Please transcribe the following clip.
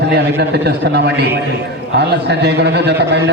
విజ్ఞప్తి చేస్తున్నామండి. ఆలస్యం చేయకూడదు. జత బయలుదేరి.